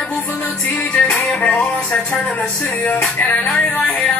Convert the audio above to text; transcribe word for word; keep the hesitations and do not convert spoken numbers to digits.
Booth for Lil T J. Me and bro, I said turning the city up. And I know they gon' hate.